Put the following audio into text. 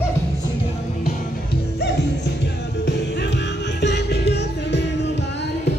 She got my mama. She got my mama. And mama take me good, there ain't nobody.